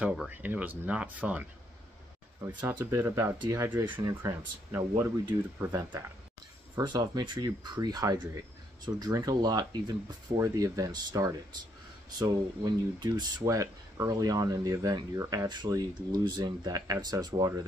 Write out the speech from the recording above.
October, and it was not fun. Now, we've talked a bit about dehydration and cramps. Now, what do we do to prevent that? First off, make sure you prehydrate. So drink a lot even before the event started. So when you do sweat early on in the event, you're actually losing that excess water.